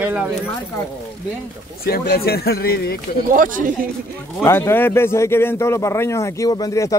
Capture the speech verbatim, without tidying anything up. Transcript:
De marca, ¿ve? Siempre haciendo el ridículo. Gochi. Ah, entonces ves, hoy que vienen todos los barreños aquí, vos vendrías a estar.